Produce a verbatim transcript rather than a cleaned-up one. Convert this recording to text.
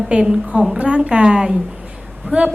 เป็นของร่างกาย เพื่อ